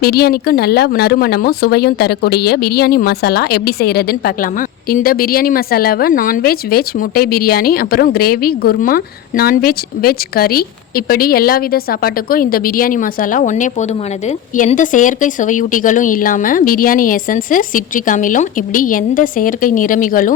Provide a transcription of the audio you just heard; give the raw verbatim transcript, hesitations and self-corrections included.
பிரியாணிக்கு நல்லா நறுமணமும் சுவையும் தரக்கூடிய பிரியாணி மசாலா எப்படி செய்கிறதுன்னு பார்க்கலாமா? இந்த பிரியாணி மசாலாவை non veg, veg, முட்டை பிரியாணி, அப்புறம் gravy, kurma, non veg, veg கறி, இப்படி எல்லா வித சாப்பாட்டுக்கும் இந்த பிரியாணி மசாலா ஒன்றே போதுமானது. எந்த செயற்கை சுவையூட்டிகளும் இல்லாமல் பிரியாணி எசன்ஸு, சிட்ரிக் அமிலம், இப்படி எந்த செயற்கை நிறமிகளும்.